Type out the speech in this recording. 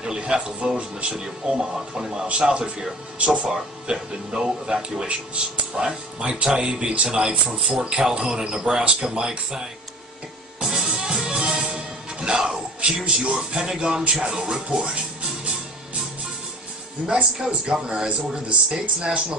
Nearly half of those in the city of Omaha, 20 miles south of here. So far, there have been no evacuations. Brian? Mike Taibbi tonight from Fort Calhoun in Nebraska. Mike, thanks. Now, here's your Pentagon Channel report. New Mexico's governor has ordered the state's National